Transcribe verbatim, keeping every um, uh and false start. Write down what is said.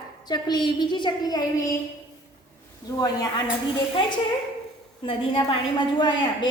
ચકલી, બીજી ચકલી આવી. જુઓ, અહીંયા આ નદી દેખાય છે. નદીના પાણીમાં જુઓ, અહીંયા બે.